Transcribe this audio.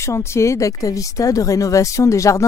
Chantier d'Actavista de rénovation des jardins